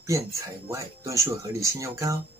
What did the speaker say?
辩才无碍，论述合理性又高。